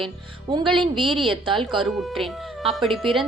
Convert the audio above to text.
உங்களின் வீரியத்தால் கருவுற்றேன். அப்படி பிறந்த